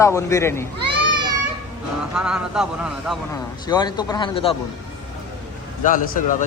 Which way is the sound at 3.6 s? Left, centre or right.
Centre.